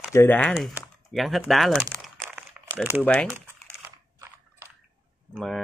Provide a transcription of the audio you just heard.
Chơi đá đi, gắn hết đá lên để tôi bán. Mà.